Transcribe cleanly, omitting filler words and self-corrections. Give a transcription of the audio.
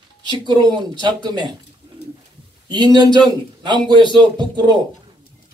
시끄러운 작금에 2년 전 남구에서 북구로.